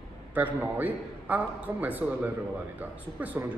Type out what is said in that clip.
Per noi ha commesso delle irregolarità. Su questo non ci